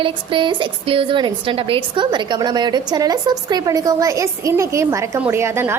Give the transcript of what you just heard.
Express exclusive and instant அப்டேட்ஸ்க்கு மறக்காம நம்ம YouTube சேனலை சப்ஸ்கிரைப் பண்ணிக்கோங்க. எஸ், இன்னைக்கு மறக்க முடியாத நாள்.